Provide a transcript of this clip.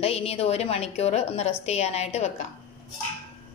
ഇനി ഇത് 1 മണിക്കൂർ ഒന്ന് റെസ്റ്റ് ചെയ്യാനായിട്ട് വെക്കാം.